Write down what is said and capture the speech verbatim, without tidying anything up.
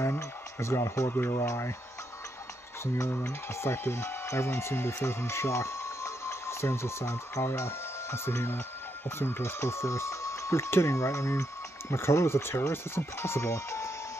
Has gone horribly awry. So the only one affected. Everyone seemed to be frozen in shock. Stands of silence. Aoya, Asahina, Hatsumiko spoke first. You're kidding, right? I mean, Makoto is a terrorist? That's impossible.